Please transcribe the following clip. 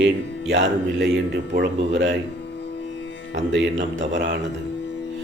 ஏன் யாரும் இல்லை என்று புலம்புகிறாய்? அந்த எண்ணம் தவறானது.